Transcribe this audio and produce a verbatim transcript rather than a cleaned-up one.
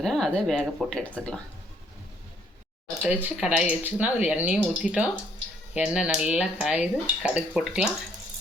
அதை வேக போட்டு எடுத்துக்கலாம். பற்ற வச்சு கடாயை வச்சுக்கலாம். அதில் எண்ணெயும் ஊற்றிட்டோம். எண்ணெய் நல்லா காயுது. கடுகு போட்டுக்கலாம்.